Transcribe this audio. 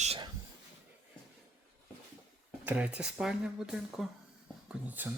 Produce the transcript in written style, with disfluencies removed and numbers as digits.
Ще. Третя спальня в будинку. Кондиціонер.